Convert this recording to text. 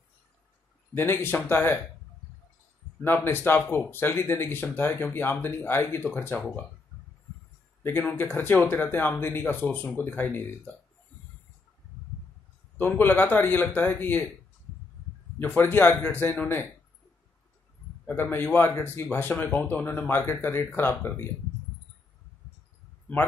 देने की क्षमता है, ना अपने स्टाफ को सैलरी देने की क्षमता है, क्योंकि आमदनी आएगी तो खर्चा होगा, लेकिन उनके खर्चे होते रहते हैं, आमदनी का सोर्स उनको दिखाई नहीं देता। तो उनको लगातार ये लगता है कि ये जो फर्जी आर्किटेक्ट्स हैं, इन्होंने, अगर मैं युवा आर्किटेक्ट्स की भाषा में कहूँ तो उन्होंने मार्केट का रेट खराब कर दिया।